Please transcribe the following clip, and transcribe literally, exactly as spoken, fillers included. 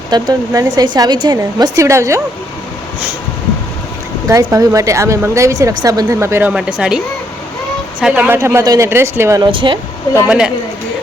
તને તો નાની સાઈઝ આવી જ જાય ને, મસ્ત સીવડાવજો. ગાઈસ, ભાભી માટે આ મેં મંગાવી છે રક્ષાબંધનમાં પહેરવા માટે સાડી. સાતમ આઠમમાં તો એને ડ્રેસ લેવાનો છે, તો મને.